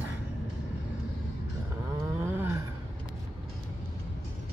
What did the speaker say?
Đó.